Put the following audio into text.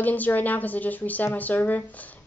Plugins right now because I just reset my server.